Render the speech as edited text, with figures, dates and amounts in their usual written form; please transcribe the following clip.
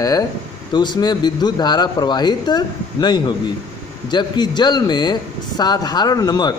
तो उसमें विद्युत धारा प्रवाहित नहीं होगी, जबकि जल में साधारण नमक।